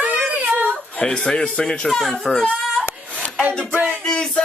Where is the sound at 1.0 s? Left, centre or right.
Centre.